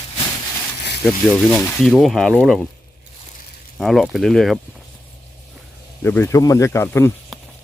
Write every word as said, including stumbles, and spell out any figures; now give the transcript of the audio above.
แป๊บเดียวพี่น้องสี่โลหาโลแล้วพุ่น หาเลาะไปเรื่อยๆครับ เดี๋ยวไปชมบรรยากาศเพิ่น